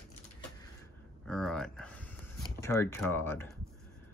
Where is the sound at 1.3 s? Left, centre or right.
Centre.